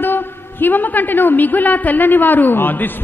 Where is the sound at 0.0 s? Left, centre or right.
Left.